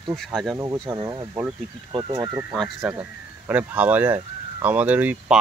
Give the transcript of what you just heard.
তো সাজানো গোছানো, আর বলো টিকিট কত? মাত্র 5 টাকা। মানে ভাবা যায়, আমাদের ওই।